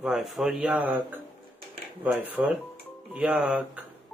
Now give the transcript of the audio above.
Y for yak. Y for yak.